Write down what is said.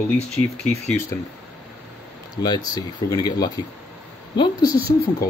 Police Chief Keith Houston. Let's see if we're going to get lucky. Look, this is a cell phone call.